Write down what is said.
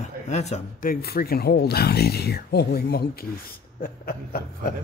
That's a big freaking hole down in here. Holy monkeys.